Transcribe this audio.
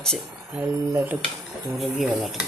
നല്ലതായിട്ട് കുറുകി വന്നിട്ടുണ്ട്.